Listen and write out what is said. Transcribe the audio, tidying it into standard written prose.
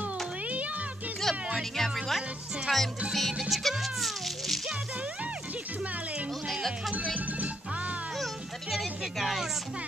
Good morning, everyone. It's time to feed the chickens. Oh, they look hungry. Ooh, let me get in here, guys.